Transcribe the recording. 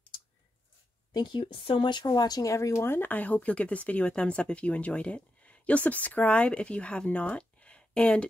Thank you so much for watching, everyone. I hope you'll give this video a thumbs up if you enjoyed it. You'll subscribe if you have not, and